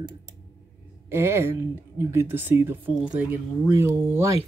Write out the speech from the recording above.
And you get to see the full thing in real life.